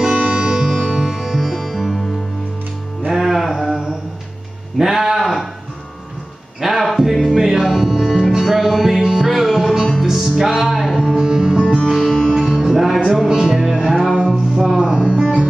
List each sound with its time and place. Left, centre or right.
0.2 s music: right
1.1 s music: centre
3.1 s music: centre
4.7 s a sound: centre
6.6 s music: centre
7.3 s music: centre
11.9 s music: centre
12.4 s music: centre
13.3 s music: centre
13.7 s music: centre
14.9 s music: right